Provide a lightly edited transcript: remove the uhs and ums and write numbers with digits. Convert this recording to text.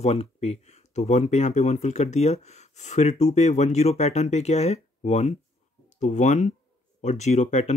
1 पे, तो 1 पे यहाँ पे 1 फिल कर दिया। फिर 2 पे 1 0 पैटर्न पे क्या है 1, तो 1 और 0 पैटर्न।